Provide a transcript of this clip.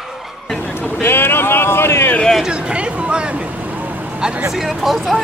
Man, I'm not trying to hear that. He just came from Miami. I just seen a post on.